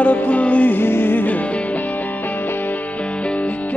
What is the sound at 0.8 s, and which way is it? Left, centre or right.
Music, left.